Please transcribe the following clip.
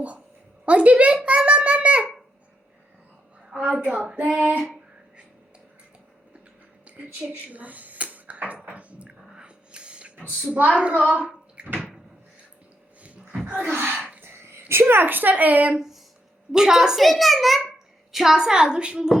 Hadi bir hemen hemen. Aga be. Çek şunu. Subaru. Aga. Şimdi arkadaşlar Bu çok kase, güzel. Kase aldım. Şimdi bunu